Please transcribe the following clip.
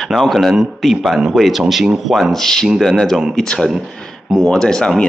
然后可能地板会重新换新的那种一层膜在上面。